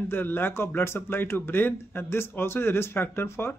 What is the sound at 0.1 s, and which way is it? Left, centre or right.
Speech, left.